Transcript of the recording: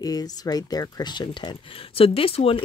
Is right there, Christian 10. So this one